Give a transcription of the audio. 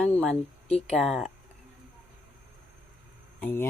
Mantika. Ayan.